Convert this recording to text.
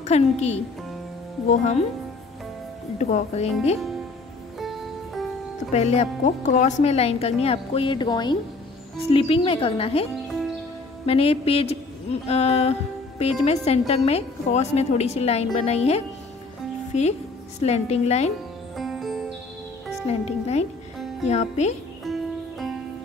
खनकी वो हम ड्रॉ करेंगे। तो पहले आपको क्रॉस में लाइन करनी है, आपको ये ड्राइंग स्लीपिंग में करना है। मैंने ये पेज में सेंटर में क्रॉस में थोड़ी सी लाइन बनाई है, फिर slanting line, slanting line, यहाँ पे।